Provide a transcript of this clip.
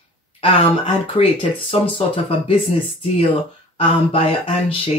Had created some sort of a business deal by a handshake.